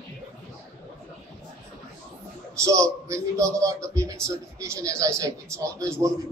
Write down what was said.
So when we talk about the payment certification, as I said, it's always going to be